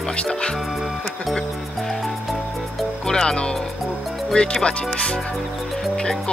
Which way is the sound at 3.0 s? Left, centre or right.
Centre.